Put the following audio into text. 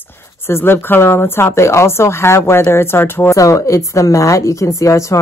It says lip color on the top. They also have whether it's Arturo. So it's the matte. You can see Arturo.